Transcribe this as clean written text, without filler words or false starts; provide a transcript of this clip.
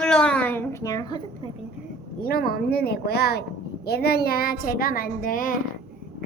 물론 그냥 허접하게 이름 없는 애고요. 얘는요 제가 만든.